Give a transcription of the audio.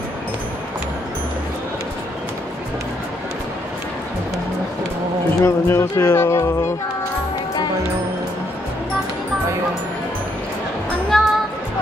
조심히 다녀오세요. 감사합니다. 안녕.